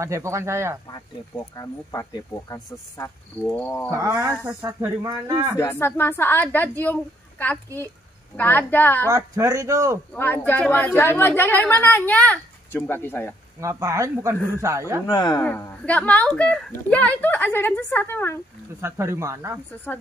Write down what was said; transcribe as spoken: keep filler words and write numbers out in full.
Padepokan saya. Padepokanmu padepokan sesat, Bos. Ah, sesat dari mana? Dan- Sesat masa ada cium kaki? Gak ada. Wajar itu. Wajar, wajar, wajar dari mananya? Cium kaki saya. Ngapain, bukan guru saya? Nah, Gak mau kan? Ya itu ajaran sesat emang. Sesat dari mana? Sesat.